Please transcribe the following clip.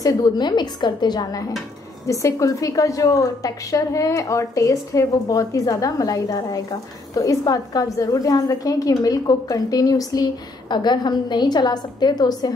इसे दूध में मिक्स करते जाना है, जिससे कुल्फ़ी का जो टेक्सचर है और टेस्ट है वो बहुत ही ज़्यादा मलाईदार आएगा। तो इस बात का आप ज़रूर ध्यान रखें कि मिल्क को कंटिन्यूसली अगर हम नहीं चला सकते तो उसे।